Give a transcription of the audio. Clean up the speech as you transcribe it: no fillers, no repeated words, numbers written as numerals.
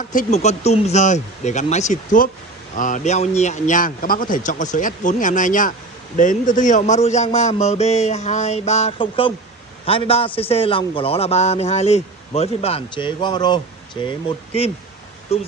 Thích một con tum rời để gắn máy xịt thuốc, đeo nhẹ nhàng, các bác có thể chọn con số S4 ngày hôm nay nhá. Đến từ thương hiệu Maruyama MB2300, 23cc, lòng của nó là 32 ly, với phiên bản chế Guamaro, chế một kim. Tum.